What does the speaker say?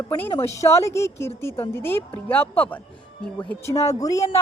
ನಮ್ಮ ಶಾಲೆಗೆ ಕೀರ್ತಿ ತಂದಿದೆ ಪ್ರಿಯಾ ಪವನ್. ನೀವು ಹೆಚ್ಚಿನ ಗುರಿಯನ್ನ.